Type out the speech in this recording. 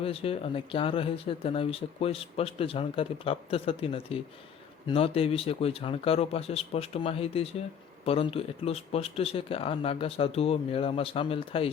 છે અને ક્યાં રહે છે તેના વિશે કોઈ સ્પષ્ટ જાણકારી પ્રાપ્ત થતી નથી. ન તે વિશે કોઈ જાણકારો પાસે સ્પષ્ટ માહિતી છે, પરંતુ એટલું સ્પષ્ટ છે કે આ નાગા સાધુઓ મેળામાં સામેલ થાય.